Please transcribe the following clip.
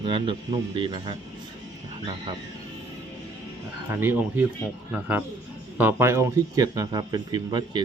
เนื้อหนึบนุ่มดีนะฮะ นะครับ อันนี้องค์ที่6นะครับ ต่อไปองค์ที่7นะครับ เป็นพิมพ์วัดเจ